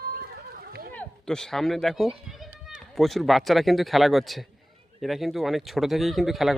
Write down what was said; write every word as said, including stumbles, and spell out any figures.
তো সামনে দেখো প্রচুর বাচ্চারা কিন্তু খেলা করছে, এরা কিন্তু অনেক ছোট থেকেই কিন্তু খেলা।